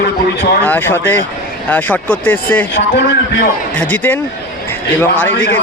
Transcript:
শটে শট করতে এসছে জিতেন এবং আরেকদিকে।